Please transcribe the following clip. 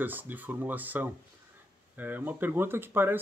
De formulação. É uma pergunta que parece